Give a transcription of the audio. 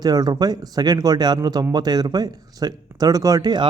ರೂಪಾಯಿ, second quality 695 ರೂಪಾಯಿ, third quality.